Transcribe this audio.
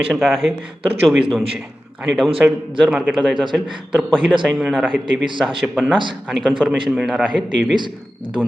काय आहे तर 24,200. आणि डाऊन साईड जर मार्केटला जायचं असेल तर पहिलं साईन मिळणार आहे 23,650 आणि कन्फर्मेशन मिळणार आहे 23,200.